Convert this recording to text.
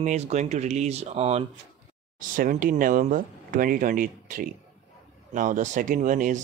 Is going to release on 17 November 2023. Now the second one is